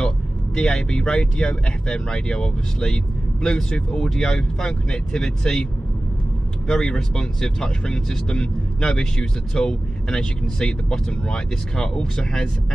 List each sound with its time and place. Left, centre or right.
0.6 s speech: centre
6.7 s speech: centre